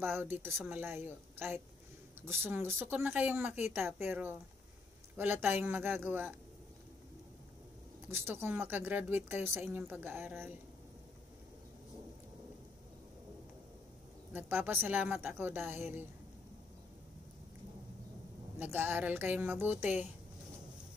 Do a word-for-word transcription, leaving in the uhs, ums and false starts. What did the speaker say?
Dito sa malayo. Kahit gustong gusto ko na kayong makita, pero wala tayong magagawa. Gusto kong makagraduate kayo sa inyong pag-aaral. Nagpapasalamat ako dahil nag-aaral kayong mabuti.